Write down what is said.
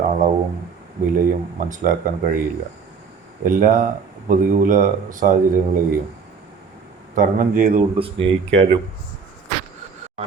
അളവും വിലയും മനസ്സിലാക്കാൻ കഴിയില്ല. എല്ലാ പ്രതികൂല സാഹചര്യങ്ങളെയും തരണം ചെയ്തുകൊണ്ട് സ്നേഹിക്കാനും.